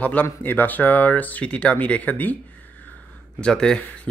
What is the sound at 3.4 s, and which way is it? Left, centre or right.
Speech, centre.